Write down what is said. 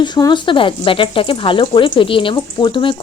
সমস্ত ব্যাটারটাকে ভালো করে ফেটিয়ে নেব। প্রথমে।